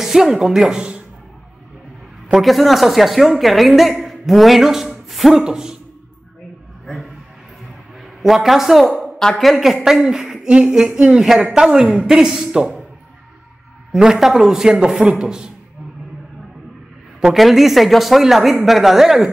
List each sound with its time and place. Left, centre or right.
0.0 s a woman's voice: centre
2.3 s a man's voice: centre
5.4 s a man's voice: centre
8.0 s a woman's voice: centre
14.0 s a man's voice: centre
17.2 s speech: centre